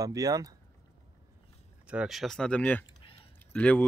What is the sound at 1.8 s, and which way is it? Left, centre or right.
Speech, centre.